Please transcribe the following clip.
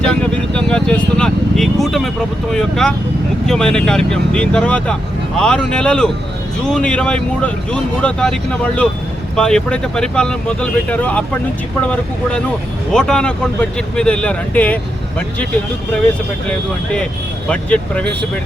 రాజ్యాంగ విరుద్ధంగా చేస్తున్న ఈ కూటమి ప్రభుత్వం యొక్క ముఖ్యమైన కార్యక్రమం. దీని తర్వాత 6 నెలలు జూన్ 3వ తారీఖున వాళ్ళు ఎప్పుడైతే పరిపాలన మొదలు పెట్టారో అప్పటి నుంచి ఇప్పటి వరకు కూడాను vote on account budget మీద వెళ్ళారు. అంటే బడ్జెట్ ఎందుకు ప్రవేశపెట్టలేదు అంటే బడ్జెట్ ప్రవేశపెడితే.